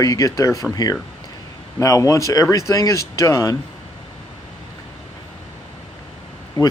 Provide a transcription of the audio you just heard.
You get there from here. Now, once everything is done with